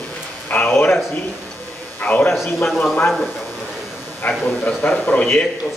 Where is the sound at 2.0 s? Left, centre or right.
Left.